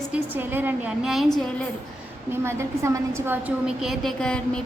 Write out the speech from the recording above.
Justice చేయలేరండి, అన్యాయం చేయలేరు. మీ మదర్కి సంబంధించి కావచ్చు, మీ కేర్ టేకర్, మీ